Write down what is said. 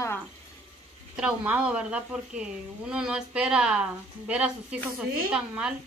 Traumado, ¿verdad? Porque uno no espera ver a sus hijos así tan mal.